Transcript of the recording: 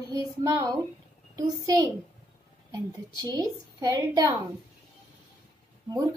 His mouth to sing, and the cheese fell down. મૂર્ખ.